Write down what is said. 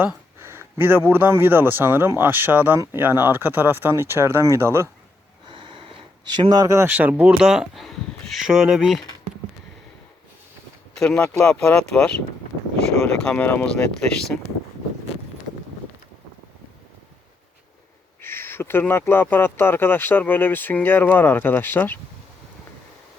Bir de buradan vidalı sanırım. Aşağıdan, yani arka taraftan içeriden vidalı. Şimdi arkadaşlar burada şöyle bir tırnaklı aparat var. Şöyle kameramız netleşsin. Şu tırnaklı aparatta arkadaşlar böyle bir sünger var arkadaşlar.